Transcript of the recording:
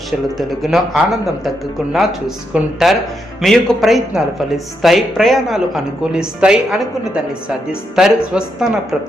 తొలగిన ఆనందం తగ్గకుండా చూసుకుంటారు. మీ యొక్క ప్రయత్నాలు ఫలిస్తాయి. ప్రయాణాలు అనుకూలిస్తాయి. అనుకున్న దాన్ని సాధిస్తారు. స్వస్థాన ప్రాప్తి.